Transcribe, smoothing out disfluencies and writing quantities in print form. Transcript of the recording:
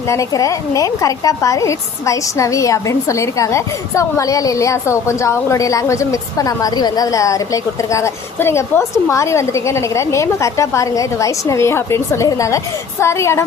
நினைக்கிறேன். நேம் கரெக்டாக பாரு, it's Vaishnavi அப்படின்னு சொல்லியிருக்காங்க. ஸோ அவங்க மலையாளி இல்லையா, ஸோ கொஞ்சம் அவங்களுடைய லாங்குவேஜும் மிக்ஸ் பண்ண மாதிரி வந்து அதில் ரிப்ளை கொடுத்துருக்காங்க. ஸோ நீங்கள் போஸ்ட் மாறி வந்துட்டீங்கன்னு நினைக்கிறேன். நேமை கரெக்டாக பாருங்கள், இது வைஷ்ணவி அப்படின்னு சொல்லியிருந்தாங்க. சரியான.